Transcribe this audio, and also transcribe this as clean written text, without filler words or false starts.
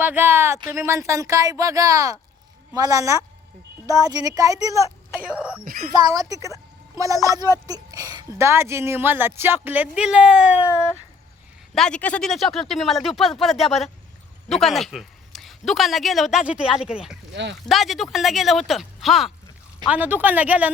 बघा तुम्ही म्हणसान काय बघा, मला ना दाजीने काय दिलं. अयो जावा तिकडं, मला लाज वाटते. दाजीने मला चॉकलेट दिलं. दाजी कसं दिलं चॉकलेट तुम्ही मला? देऊ परत परत द्या बरं. दुकानाला गेलो होतं दाजी, ते अलीकडे या. दाजी दुकानला गेलं होतं. हां, आणि दुकानला गेलं.